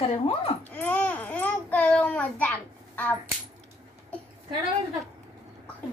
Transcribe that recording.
करे हूँ। करो मजाक आप। खड़ा हो।